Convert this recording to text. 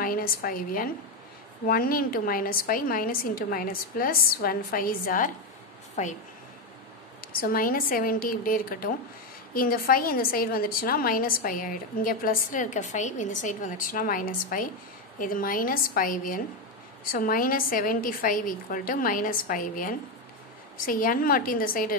Minus 5n, 1 into minus 5, minus into minus plus 1 5 are 5. So minus 70 இப்படியே இருக்கட்டும். இந்த 5 இந்த சைடு வந்துடுச்சுன்னா மைனஸ் 5 ஆகிடும். இங்கே ப்ளஸில் இருக்க 5 இந்த சைடு வந்துடுச்சுன்னா மைனஸ் 5. இது minus 5n. So minus 75 equal to minus 5n. So n மட்டும் இந்த சைடு.